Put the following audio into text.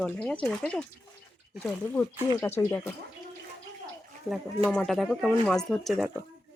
জল হয়ে গেছে দেখেছো? জলে ভর্তি হয়ে গেছে। ওই দেখো, দেখো মামাটা দেখো কেমন মাছ ধরছে দেখো।